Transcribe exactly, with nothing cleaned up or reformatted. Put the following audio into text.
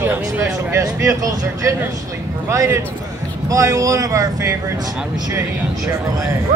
Special guest vehicles are generously provided by one of our favorites, Shaheen Chevrolet.